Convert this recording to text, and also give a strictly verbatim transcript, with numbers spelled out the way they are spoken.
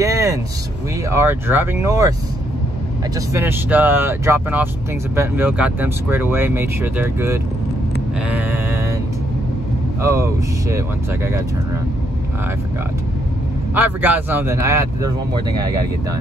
Begins. We are driving north. I just finished uh, dropping off some things at Bentonville, got them squared away, made sure they're good. And oh shit, one sec, I gotta turn around. I forgot. I forgot something. I had to, there's one more thing I gotta get done.